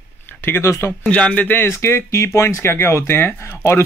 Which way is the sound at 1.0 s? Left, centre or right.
Centre.